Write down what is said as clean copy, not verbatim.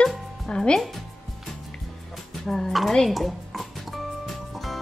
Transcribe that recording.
A ver, para adentro.